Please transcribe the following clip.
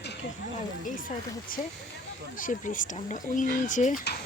আর এই সাইডে হচ্ছে সেই ব্রিজটা। আমরা ওই যে।